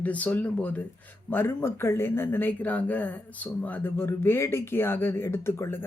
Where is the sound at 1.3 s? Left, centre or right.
Left.